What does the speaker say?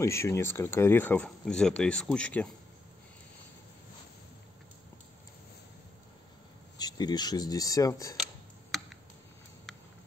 Еще несколько орехов, взято из кучки. 4,60.